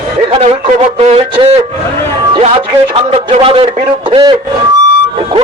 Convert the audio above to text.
এখানে ঐক্যবদ্ধ হয়েছে যে আজকে সাম্রাজ্যবাদের বিরুদ্ধে।